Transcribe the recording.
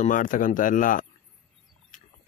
ಮಾಡ್ತಕ್ಕಂಥ ಎಲ್ಲ.